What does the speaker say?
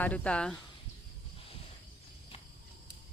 ดูตา